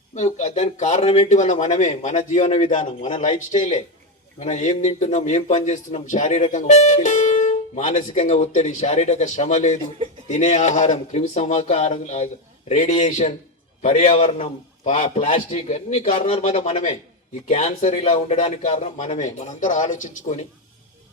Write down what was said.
మరి దానికి కారణం ఏంటి? వల్ల మనమే, మన జీవన విధానం, మన లైఫ్ స్టైలే. మనం ఏం తింటున్నాం, ఏం పని చేస్తున్నాం, శారీరకంగా ఒత్తిడి, మానసికంగా ఒత్తిడి, శారీరక శ్రమ లేదు, తినే ఆహారం, క్రిమి సంహారకాలు, రేడియేషన్, పర్యావరణం, ప్లాస్టిక్, అన్ని కారణాలు మనమే. ఈ క్యాన్సర్ ఇలా ఉండడానికి కారణం మనమే. మనందరూ ఆలోచించుకొని.